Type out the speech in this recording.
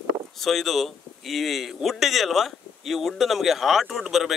So ಇದು ಈ wood ಇದೆಯಲ್ವಾ, ಈ ವುಡ್ ನಮಗೆ ಹಾರ್ಟ್ ವುಡ್ ಬರಬೇಕು.